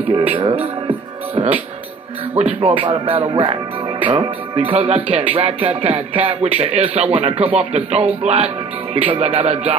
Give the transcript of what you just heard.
Yeah. Huh? What you know about a battle rap? Huh? Because I can't rat tat tat tat with the S, I want to come off the dome black. Because I got a job.